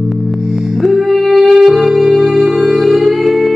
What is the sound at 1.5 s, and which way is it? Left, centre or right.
Music, right.